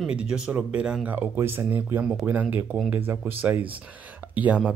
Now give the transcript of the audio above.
Remedy gy'osobola okubeera nga okozesa n'ekuyamba okubeera ng'ekwongeza ku size y'amabeere.